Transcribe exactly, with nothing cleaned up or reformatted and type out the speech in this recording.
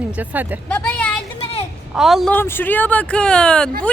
İneceğiz hadi. Baba yardım et. Allah'ım şuraya bakın. Bu